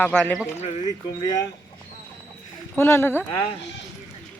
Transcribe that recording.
आले बघ. कोंबड्या दिदी, कोंबड्या. कोण आलं ग? हा.